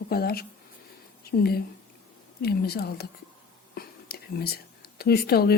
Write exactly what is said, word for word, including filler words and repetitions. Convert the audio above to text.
Bu kadar. Şimdi elimizi aldık. İpimizi. Tığ üstü alıyoruz.